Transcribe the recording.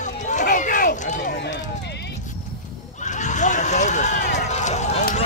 Go, go! That's a home run. That's over. Home run.